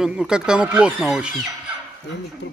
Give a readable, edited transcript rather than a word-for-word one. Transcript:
Ну, как-то оно плотно очень.